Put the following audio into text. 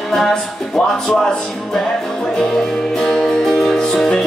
Once twice you ran away. So.